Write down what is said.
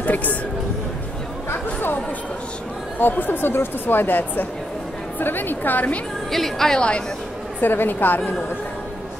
Matrix. Kako se opuštaš? Opuštam se u društvu svoje dece. Crveni karmin ili eyeliner? Crveni karmin uvek.